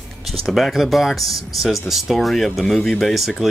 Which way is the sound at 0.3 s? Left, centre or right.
Centre.